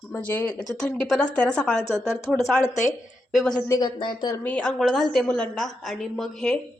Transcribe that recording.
म्हणजे थंडी पण असते ना सकाळचं, तर थोडंसं अडतंय, व्यवस्थित निघत नाही. तर मी आंघोळ घालते मुलांना आणि मग हे.